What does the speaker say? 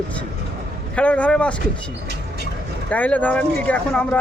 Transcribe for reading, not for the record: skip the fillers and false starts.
করছি, খেড়ের ঘরে বাস করছি। তাহলে ধরেন কি এখন আমরা।